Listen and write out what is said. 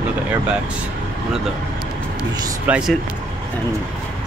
One of the airbags, you splice it and.